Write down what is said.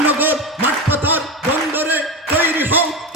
নগর মাঠপাথার বন্দরে তৈরি হও।